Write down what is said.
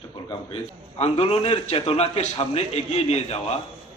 Programme হয়েছে। আন্দোলনের চেতনাকে সামনে এগিয়ে নিয়ে যাওয়া।